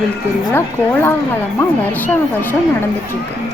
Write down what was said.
திருவிழா கோலாகலமாக வருஷா வருஷம் நடந்துட்டுருக்கு.